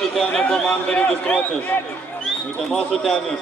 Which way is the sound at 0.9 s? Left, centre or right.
Left.